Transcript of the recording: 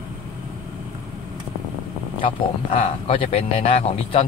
ครับผมก็จะเป็นในหน้าของดิจิตอล